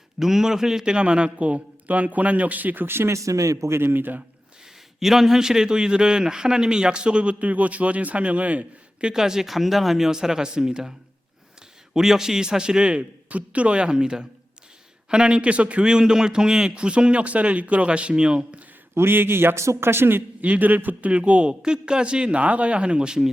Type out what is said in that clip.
눈물을 흘릴 때가 많았고 또한 고난 역시 극심했음을 보게 됩니다. 이런 현실에도 이들은 하나님의 약속을 붙들고 주어진 사명을 끝까지 감당하며 살아갔습니다. 우리 역시 이 사실을 붙들어야 합니다. 하나님께서 교회 운동을 통해 구속 역사를 이끌어 가시며 우리에게 약속하신 일들을 붙들고 끝까지 나아가야 하는 것입니다.